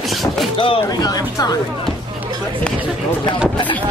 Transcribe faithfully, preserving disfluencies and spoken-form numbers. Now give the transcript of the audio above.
Let's go. Every time.